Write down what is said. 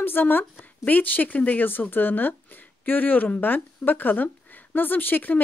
Zaman beyit şeklinde yazıldığını görüyorum ben. Bakalım. Nazım şekli.